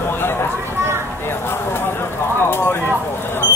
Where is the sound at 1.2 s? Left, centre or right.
Left.